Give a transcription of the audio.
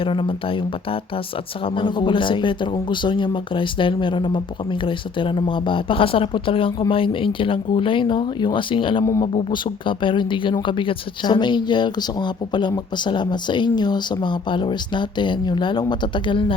Meron naman tayong patatas at saka mga Ano ko pala si Peter kung gusto niya mag-rice dahil meron naman po kaming rice na tira ng mga bata. Pakasarap po talagang kumain, my angel, ang gulay, no? Yung asing alam mo mabubusog ka pero hindi ganun kabigat sa tiyan. So my angel, gusto ko nga po palang magpasalamat sa inyo, sa mga followers natin, yung lalong matatagal na.